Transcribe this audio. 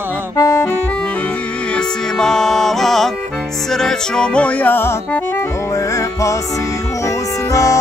Nisi mala, srećo moja, lepa si u snama.